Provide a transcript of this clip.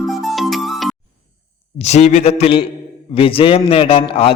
ജീവിതത്തിൽ വിജയം നേടാൻ.